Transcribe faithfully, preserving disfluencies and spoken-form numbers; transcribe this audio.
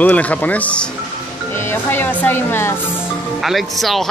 En japonés. Eh, ohayo gozaimasu. Alexa.